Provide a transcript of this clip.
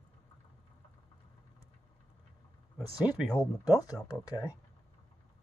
But it seems to be holding the belt up okay.